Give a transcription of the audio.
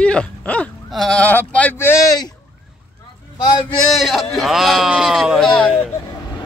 Ó. Ah, pai bem! Pai bem, abriu o caminho, pai.